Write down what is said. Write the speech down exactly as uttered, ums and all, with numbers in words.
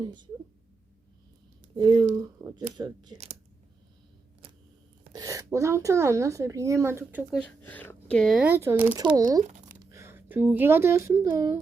에휴, 어쩔 수 없지. 뭐 상처는 안 났어요. 비닐만 촉촉해서. 이렇게 저는 총 두 개가 되었습니다.